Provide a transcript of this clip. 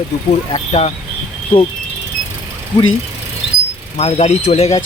দুপুর 1টা 20 মালগাড়ি চলে গেছে।